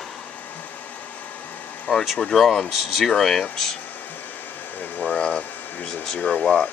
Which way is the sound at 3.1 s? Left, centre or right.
Centre.